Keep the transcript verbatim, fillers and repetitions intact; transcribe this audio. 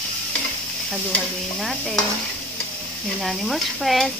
Halu-haluin natin. Unanimous friends.